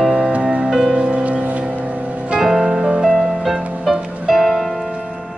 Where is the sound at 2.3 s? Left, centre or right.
Centre.